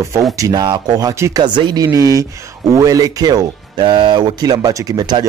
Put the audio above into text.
Tofauti na kwa uhakika zaidi ni uelekeo wa kile ambacho kimetajwa.